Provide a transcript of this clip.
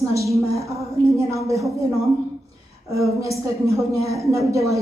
Snažíme a není nám vyhověno. V městské knihovně neudělají.